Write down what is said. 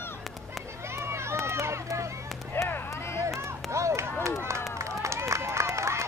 Yeah.